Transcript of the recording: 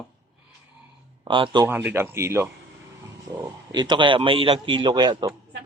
200 ang kilo. So, ito kaya may ilang kilo kaya to?